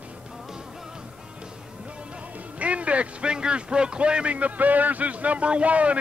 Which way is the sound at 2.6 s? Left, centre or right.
Right.